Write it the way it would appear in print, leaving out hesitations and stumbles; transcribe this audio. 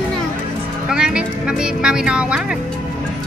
Con ăn đi, mami no quá rồi.